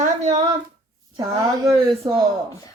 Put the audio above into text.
하면 작을 소.